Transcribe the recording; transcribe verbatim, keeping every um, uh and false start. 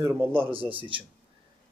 Allah rızası için.